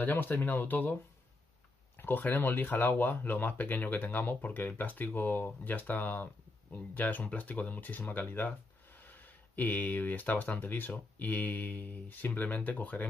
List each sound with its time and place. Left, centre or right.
0.0 s speech: left
2.0 s speech: left